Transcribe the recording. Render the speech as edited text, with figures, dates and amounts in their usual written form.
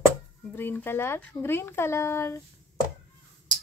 Green colour, green colour.